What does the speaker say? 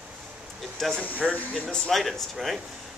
It doesn't hurt in the slightest, right?